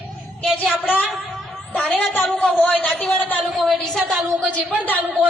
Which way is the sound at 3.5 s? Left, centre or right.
Centre.